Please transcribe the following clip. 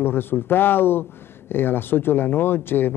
Los resultados a las 8 de la noche,